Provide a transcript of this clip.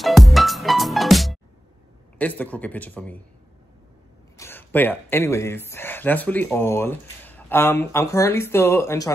It's the crooked picture for me. But yeah, anyways, that's really all. I'm currently still in